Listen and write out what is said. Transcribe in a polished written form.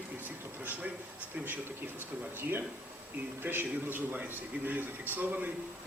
І всі, хто прийшли, з тим, що такий фестиваль є, і те, що він розвивається. Він не є зафіксований.